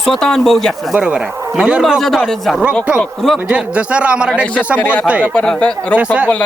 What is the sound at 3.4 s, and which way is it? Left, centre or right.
A man's voice, centre.